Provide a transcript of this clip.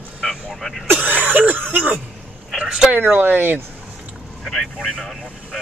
Stay in your lane. 849, what's the